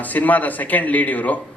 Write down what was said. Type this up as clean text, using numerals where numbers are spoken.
ಸಿನಿಮಾದ second lead ಇವರು.